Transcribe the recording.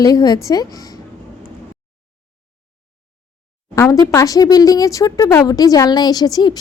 ভালোই হয়েছে। আমাদের পাশের বিল্ডিং এর ছোট্ট বাবুটি জানলায় এসেছে।